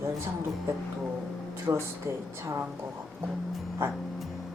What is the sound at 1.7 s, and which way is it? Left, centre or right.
Speech, right.